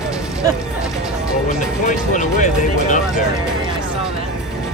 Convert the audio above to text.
Well, when the points went away, they went up there. Yeah, I saw that.